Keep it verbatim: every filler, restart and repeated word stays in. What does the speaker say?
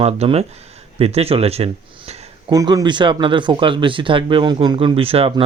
মাধ্যমে পেতে চলেছেন। কোন কোন বিষয়ে আপনাদের ফোকাস বেশি থাকবে এবং কোন কোন বিষয়ে আপনার।